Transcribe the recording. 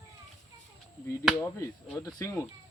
BDO office, ওই তো সিঙ্গুর।